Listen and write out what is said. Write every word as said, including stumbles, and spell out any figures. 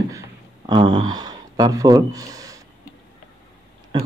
তারপর।